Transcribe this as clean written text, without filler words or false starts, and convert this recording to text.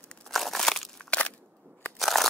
(no speech)